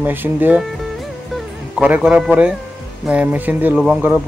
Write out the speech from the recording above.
Machine দিয়ে করার পরে মেশিন দিয়ে লোবাং করার।